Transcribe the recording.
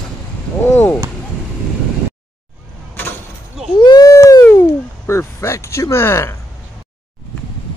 Oh! Perfect, man!